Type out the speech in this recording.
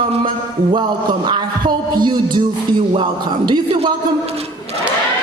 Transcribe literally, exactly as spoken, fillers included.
Welcome. I hope you do feel welcome. Do you feel welcome?